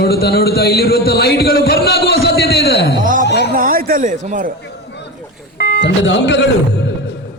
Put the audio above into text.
ನೋಡುತ್ತಾ ನೋಡುತ್ತಾ ಇಲ್ಲಿರುವಂತಹ ಲೈಟ್ಗಳು ಬರ್ನ್ ಆಗುವ ಸಾಧ್ಯತೆ ಇದೆ. ಆಯ್ತಲ್ಲಿ ಸುಮಾರು. ತಂಡದ ಅಂಕಗಳು.